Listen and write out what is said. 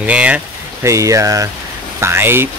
Nghe thì tại.